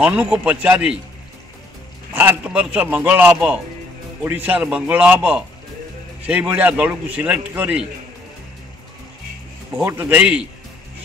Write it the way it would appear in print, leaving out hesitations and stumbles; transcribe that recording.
ମନକୁ ପଚାରି ଭାରତବର୍ଷ ମଙ୍ଗଳ ହେବ, ଓଡ଼ିଶାର ମଙ୍ଗଳ ହେବ, ସେଇଭଳିଆ ଦଳକୁ ସିଲେକ୍ଟ କରି ଭୋଟ ଦେଇ।